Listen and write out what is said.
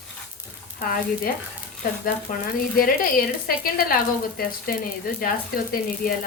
ಆಗಿದೆ, ತೆಗ್ದಾಕೋಣ. ಇದೆರಡು 2 ಸೆಕೆಂಡಲ್ಲಿ ಆಗೋಗುತ್ತೆ ಅಷ್ಟೇ, ಇದು ಜಾಸ್ತಿ ಹೊತ್ತೇನು ಹಿಡಿಯಲ್ಲ.